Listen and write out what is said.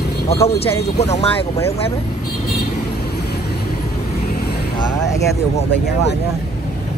Mà không thì chạy lên xuống quận Hoàng Mai của mấy ông em đấy. Đấy, anh em thì ủng hộ mình nha các bạn nhá.